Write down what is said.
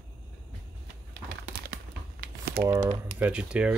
For vegetarian.